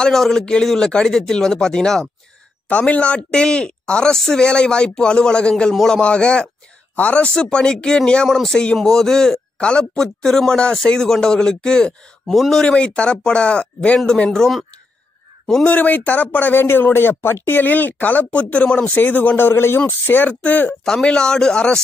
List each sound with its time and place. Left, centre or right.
0.0 s speech: centre
2.7 s speech: left
3.3 s speech: centre
8.3 s speech: centre
12.3 s speech: centre
12.6 s speech: left
15.4 s speech: centre
15.7 s speech: left
16.6 s speech: left
20.2 s speech: left
21.0 s speech: centre